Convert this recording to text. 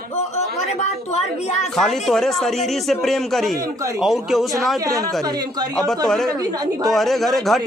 ओकरे बाद तुहार बियाह खाली तोहरे शरीर से प्रेम करी और केहू से ना प्रेम करी। अब तोहरे घरे घट।